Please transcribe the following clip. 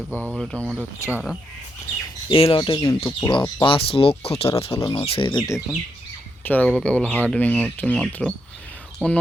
বাহুবলী টমেটোর চারা। এই লটে কিন্তু পুরো 5 লক্ষ চারা ফেলানো আছে। এই যে দেখুন, চারাগুলো কেবল হার্ডেনিং হচ্ছে মাত্র। অন্য।